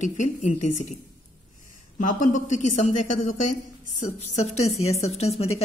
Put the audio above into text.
Field intensity. मग आपण बघतो की समजा एखादा जो काही सबस्टन्स, या सबस्टन्समध्ये काय